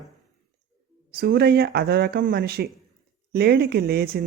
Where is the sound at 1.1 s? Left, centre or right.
Right.